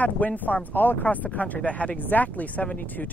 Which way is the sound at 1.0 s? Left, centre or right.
Left.